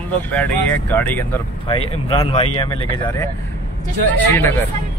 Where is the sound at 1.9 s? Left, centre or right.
Centre.